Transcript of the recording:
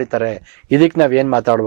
ಇದಕ್ಕೆ ನಾವ್ ಏನ್ ಮಾತಾಡ್ಬೇಕು?